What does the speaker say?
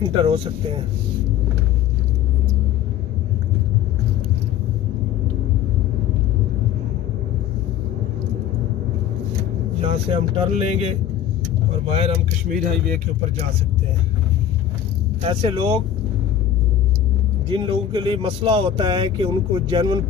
Inter हो सकते हैं। यहाँ से हम टर्न लेंगे और बाहर हम कश्मीर हाईवे के ऊपर जा सकते हैं। ऐसे लोग जिन लोगों के लिए मसला होता है कि उनको जेन्युइन।